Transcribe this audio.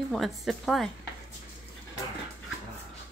He wants to play.